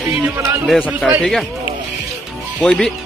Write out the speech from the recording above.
ले सकता है, ठीक है। कोई भी।